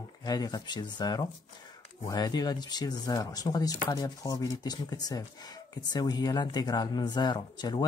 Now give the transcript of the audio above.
هادي غتمشي لل zéro وهادي غادي تمشي لل zéro. شنو غادي تبقى ليا؟ ال probabilité شنو كتساوي؟ كتساوي هي l'intégrale من zéro حتى.